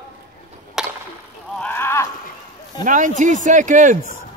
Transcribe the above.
90 seconds.